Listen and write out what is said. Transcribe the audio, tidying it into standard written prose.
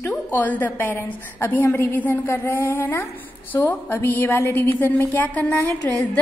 To all the parents. अभी हम revision कर रहे हैं ना, सो अभी ये वाले रिवीजन में क्या करना है, ट्रेस the.